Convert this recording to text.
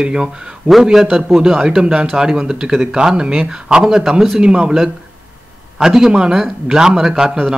தெரியும். ஓவியா தற்போது item dance ஆடி வந்துட்டு இருக்கிறதுக்கு காரணமே அவங்க தமிழ் சினிமாவில் அதிகமான கிளாமரை காட்டினதுனால.